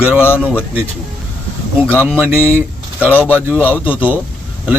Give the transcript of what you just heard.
ગરવાળાનો વતની છું. હું ગામમાંની તળાવ બાજુ આવતો હતો અને